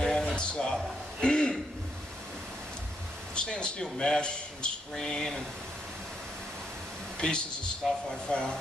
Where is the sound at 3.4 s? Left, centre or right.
Centre.